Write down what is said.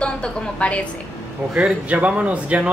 Tonto como parece. Mujer, ya vámonos, ya no.